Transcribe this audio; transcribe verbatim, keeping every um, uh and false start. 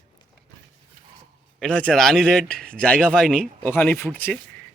এটা হচ্ছে রানি রেড, জায়গা পাইনি, ওখানেই ফুটছে।